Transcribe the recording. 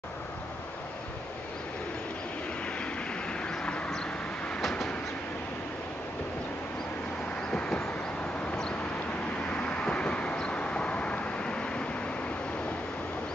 (no speech)